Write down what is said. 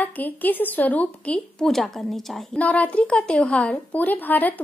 के किस स्वरूप की पूजा करनी चाहिए। नवरात्रि का त्योहार पूरे भारत।